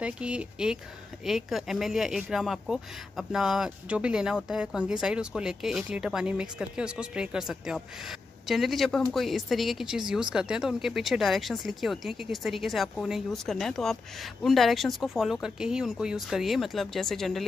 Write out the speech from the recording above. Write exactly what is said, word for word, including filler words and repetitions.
है कि एक एक एम एल या एक ग्राम आपको अपना जो भी लेना होता है फंगीसाइड, उसको लेके एक लीटर पानी मिक्स करके उसको स्प्रे कर सकते हो आप। जनरली जब हम कोई इस तरीके की चीज़ यूज़ करते हैं तो उनके पीछे डायरेक्शंस लिखी होती हैं कि किस तरीके से आपको उन्हें यूज़ करना है, तो आप उन डायरेक्शंस को फॉलो करके ही उनको यूज़ करिए। मतलब जैसे जनरली।